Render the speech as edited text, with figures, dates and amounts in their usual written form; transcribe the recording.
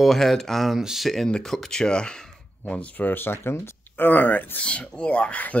Go ahead and sit in the cook chair once for a second. All right,